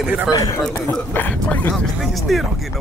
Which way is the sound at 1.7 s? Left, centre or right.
Centre.